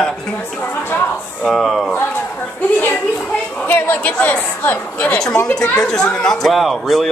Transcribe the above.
Oh. Did he get a piece of cake? Here, look, get this. Look, get it. Get your mom to take pictures and then not take pictures. Wow, really?